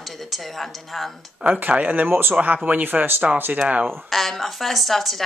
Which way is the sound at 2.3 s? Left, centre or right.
Right.